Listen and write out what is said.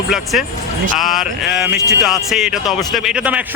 লাগছে। আর মিষ্টি তো আছে, এটা তো অবশ্যই। এটার দাম 100।